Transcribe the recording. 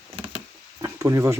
Ponieważ